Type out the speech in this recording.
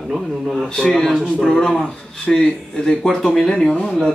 ¿No? En uno de los programas. Sí, en un programa, sí, de Cuarto Milenio, ¿no? En la